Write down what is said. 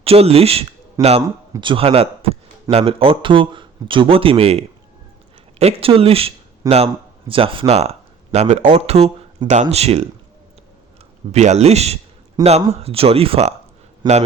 40 নাম জোহানাত, নামের অর্থ যুবতী মেয়ে। 41 নাম জাফনা, নামের অর্থ দানশীল। 42 নাম জরিফা, নামের